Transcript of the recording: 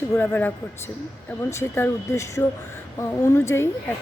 ঘোরাফেরা করছে এবং সে তার উদ্দেশ্য অনুযায়ী।